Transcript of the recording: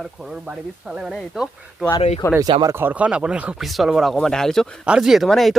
ঘৰৰ বাৰী পিছফালে মানে এইটো। তো আৰু এইখন হৈছে আমাৰ ঘৰখন, আপোনালোকক পিছফালৰ পৰা অকণমান দেখাই দিছোঁ। আৰু যিহেতু মানে এইটো।